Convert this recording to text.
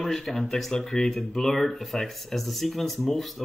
Mrzyka and Texler created blurred effects as the sequence moves